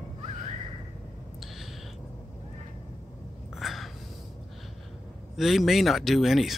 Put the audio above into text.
They may not do anything.